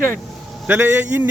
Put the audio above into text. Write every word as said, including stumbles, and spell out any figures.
তাহলে এই।